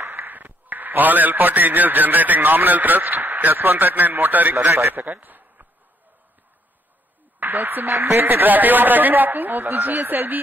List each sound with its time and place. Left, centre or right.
0.0 s a man's voice: right
4.6 s a man's voice: right
4.9 s a sound: right
7.3 s a man's voice: right